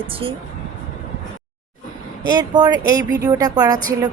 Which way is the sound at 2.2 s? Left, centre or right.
Centre.